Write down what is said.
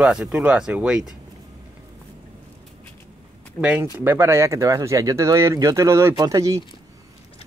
Tú lo haces, wait. Ven, ve para allá que te va a asociar. Yo te lo doy, ponte allí.